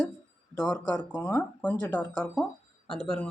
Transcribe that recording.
டார்க்காக இருக்குங்க, கொஞ்சம் டார்க்காக இருக்கும். அந்த பாருங்க.